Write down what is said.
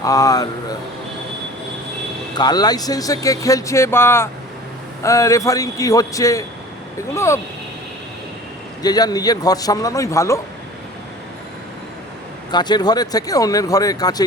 আর কার লাইসেন্সে কে খেলছে বা রেফারিং কী হচ্ছে, এগুলো যে যার নিজের ঘর সামলানোই ভালো। কাঁচের ঘরে থেকে অন্যের ঘরে কাঁচে।